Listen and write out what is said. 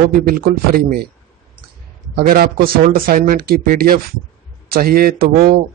वो भी बिल्कुल फ्री में। अगर आपको सॉल्व्ड असाइनमेंट की PDF चाहिए तो वो